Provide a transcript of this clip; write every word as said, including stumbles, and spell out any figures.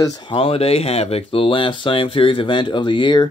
Holiday Havoc, the last Slam Series event of the year.